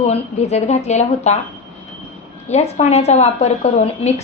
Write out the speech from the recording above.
धुवून भिजत घातलेला होता. याच पाण्याचा वापर करून मिक्स.